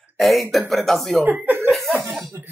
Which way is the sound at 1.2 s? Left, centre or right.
Right.